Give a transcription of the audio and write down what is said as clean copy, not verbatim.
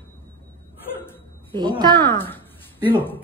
Eita! Pelo.